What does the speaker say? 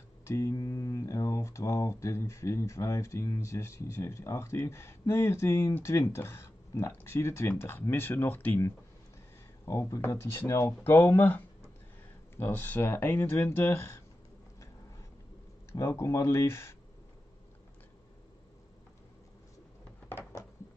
10, 11, 12, 13, 14, 15, 16, 17, 18, 19, 20. Nou, ik zie de 20. Missen nog 10. Hoop ik dat die snel komen. Dat is 21. Welkom Madelief.